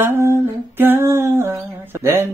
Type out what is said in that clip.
Then,